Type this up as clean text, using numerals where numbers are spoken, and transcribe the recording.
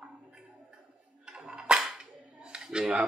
Yeah.